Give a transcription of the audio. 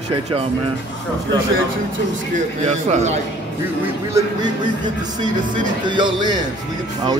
Appreciate y'all, man. Appreciate you too, Skip, man. Yes, sir. We get to see the city through your lens. We get to see